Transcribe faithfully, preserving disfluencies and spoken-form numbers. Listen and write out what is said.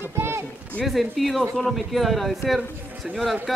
En ese sentido, solo me queda agradecer, señor alcalde.